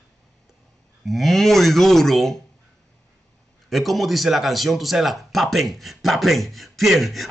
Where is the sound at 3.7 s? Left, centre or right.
Centre.